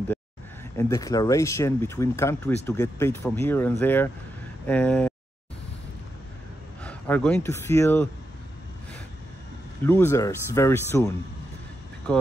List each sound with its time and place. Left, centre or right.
0.7 s speech: centre
6.8 s speech: centre
9.8 s speech: centre